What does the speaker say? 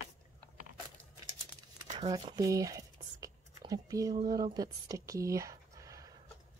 correctly. It's going to be a little bit sticky.